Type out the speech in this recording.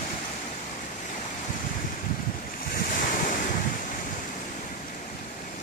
(no speech)